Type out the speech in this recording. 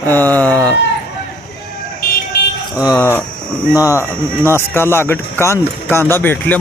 नासका लागट कांदा भेटल्या.